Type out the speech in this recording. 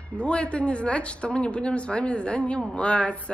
Но это не значит, что мы не будем с вами заниматься.